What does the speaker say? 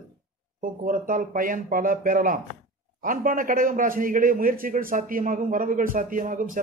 போக்குவரத்தால் பயன் பல பெறலாம். அன்பான கடகம் ராசினிகளே, முயற்சிகள் சாத்தியமாகும், வரவுகள் சாத்தியமாகும்.